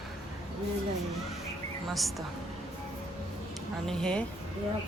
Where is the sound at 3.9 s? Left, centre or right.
Centre.